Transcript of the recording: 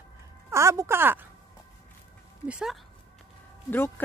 Ah, buka. Bisa? Druk.